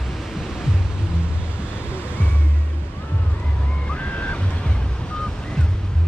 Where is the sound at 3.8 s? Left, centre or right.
Left.